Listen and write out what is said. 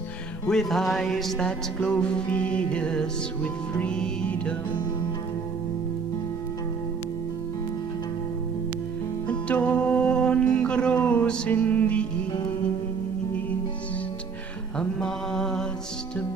with eyes that glow fierce with freedom. Dawn grows in the east, a master.